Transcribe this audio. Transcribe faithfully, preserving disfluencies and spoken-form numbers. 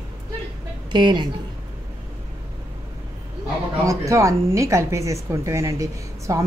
తేనండి. మొత్తం అన్నీ కలిపేసేసుకుంటామేనండి. స్వామి.